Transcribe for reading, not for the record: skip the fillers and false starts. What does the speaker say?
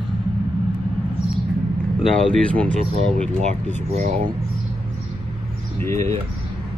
Now these ones are probably locked as well. Yeah.